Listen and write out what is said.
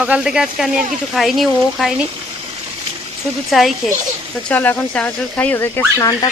সকাল থেকে আজকে আমি আর কিছু খাইনি, ও খাইনি, শুধু চাই খেয়েছি। তো চলো এখন চানাচুর খাই, ওদেরকে স্নানটা।